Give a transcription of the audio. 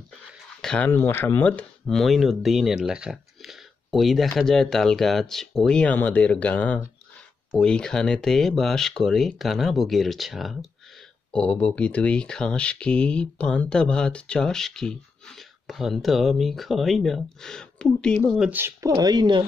খান মোহাম্মদ মঈনুদ্দিনের লেখা। ওই দেখা যায় তালগাছ, ওই আমাদের গাঁ, ওইখানেতে বাস করে কানা বগির ছা। ও বগি তুই খাস কি, পান্তা ভাত চাস কি? পান্তা আমি খাই না, পুঁটি মাছ পাই না।